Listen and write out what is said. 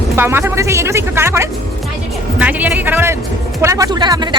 বা মাথার মধ্যে সেই এগুলো সেই কারা করে, নাইজেরিয়া নাকি কারা করে, খোলার পর চুলটা আপনাদের।